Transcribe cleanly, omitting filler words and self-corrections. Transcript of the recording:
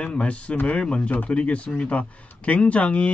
말씀을 먼저 드리겠습니다. 굉장히